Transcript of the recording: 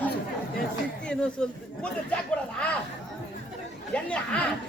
என் சித்தி என்ன சொல்லுது? கூந்தல் சேர்க்க கூடாதா? என்ன?